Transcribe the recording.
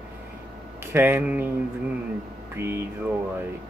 Can't even be like.